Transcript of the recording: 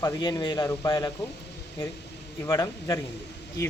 15,000 రూపాయలకు ఇవ్వడం జరిగింది. ఈ.